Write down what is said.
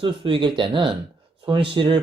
수익일 때는 손실을